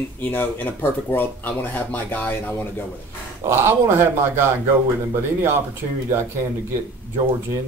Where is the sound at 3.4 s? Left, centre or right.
Right.